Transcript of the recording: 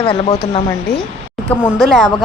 వెళ్ళబోతున్నామండి. ఇంకా ముందు లేవగా.